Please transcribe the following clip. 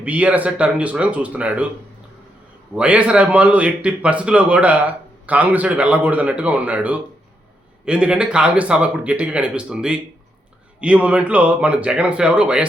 BRS turn చేసుకోవడానికి చూస్తున్నాడు. వైఎస్ఆర్ అభిమానులు ఎట్టి పరిస్థితుల్లో కూడా కాంగ్రెస్ సైడ్ వెళ్ళకూడదు అన్నట్టుగా ఉన్నాడు. ఎందుకంటే కాంగ్రెస్ సభ ఇప్పుడు గట్టిగా కనిపిస్తుంది. ఈ మూమెంట్లో మన జగన్ ఫేవర్, వైఎస్.